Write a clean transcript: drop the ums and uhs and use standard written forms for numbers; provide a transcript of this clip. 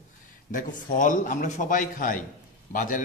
দেখো, ফল আমরা সবাই খাই, বাজারে।